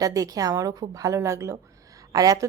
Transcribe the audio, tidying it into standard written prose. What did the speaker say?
দেখে আমারও খুব ভালো লাগলো। আর এত।